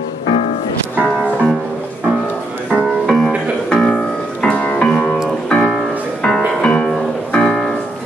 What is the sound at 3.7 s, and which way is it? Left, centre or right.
Music, centre.